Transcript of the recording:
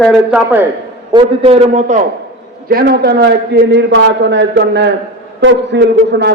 চাপে অতীতের মতো যেন তেন একটি নির্বাচনের জন্য তফসিল ঘোষণা।